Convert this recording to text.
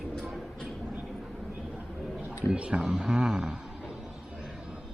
ปี35